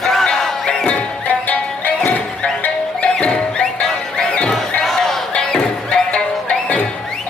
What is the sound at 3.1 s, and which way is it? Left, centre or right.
Music, left.